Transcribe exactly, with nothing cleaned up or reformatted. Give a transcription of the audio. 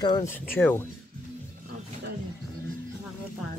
Go and chill.